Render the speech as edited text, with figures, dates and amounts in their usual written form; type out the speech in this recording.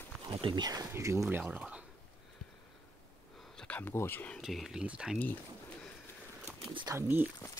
对面云雾缭绕的，这看不过去，这林子太密，林子太密。